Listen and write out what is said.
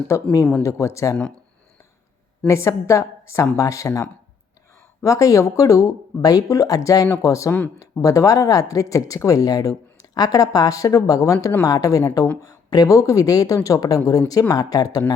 మీ ముందుకు వచ్చాను. నిశ్శబ్ద సంభాషణ. ఒక యువకుడు బైబిల్ అధ్యయనం కోసం బుధవారం రాత్రి చర్చికి వెళ్ళాడు. అక్కడ పాస్టరు భగవంతుని మాట వినటం, ప్రభువుకు విధేయత చూపడం గురించి మాట్లాడుతున్నాడు.